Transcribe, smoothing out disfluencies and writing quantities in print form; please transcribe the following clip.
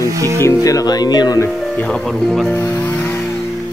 उनकी कीमतें लगाई हुई हैं उन्होंने यहाँ पर ऊपर।